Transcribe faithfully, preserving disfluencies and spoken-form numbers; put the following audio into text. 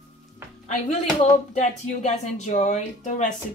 I really hope that you guys enjoy the recipe.